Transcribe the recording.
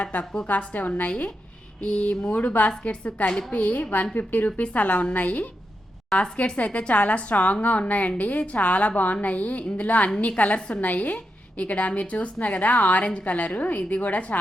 తక్కువ కాస్టే ఉన్నాయి. ఈ 3 బాస్కెట్స్ కలిపి 150 రూపీస్ అలా ఉన్నాయి. బాస్కెట్స్ అయితే చాలా స్ట్రాంగ్గా ఉన్నాయండి, చాలా బాగున్నాయి. ఇందులో అన్ని కలర్స్ ఉన్నాయి. ఇక్కడ మీరు చూస్తున్నారు కదా ఆరెంజ్ కలరు, ఇది కూడా.